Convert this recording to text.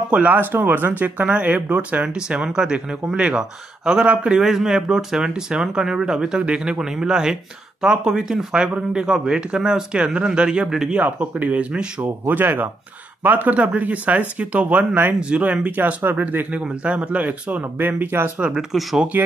आपको लास्ट में version check करना है F.77 का देखने को मिलेगा। अगर आपके डिवाइस में F.77 का न्यू अपडेट अभी तक देखने को नहीं मिला है तो आपको with in 5 working day का वेट करना है, उसके अंदर अंदर ये अपडेट भी आपको आपके डिवाइस में शो हो जाएगा। बात करते हैं अपडेट की साइज की, तो 190 MB के आसपास अपडेट देखने को मिलता है, मतलब 190 MB के आसपास अपडेट को शो किया।